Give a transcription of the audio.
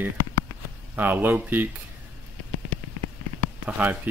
Low peak to high peak.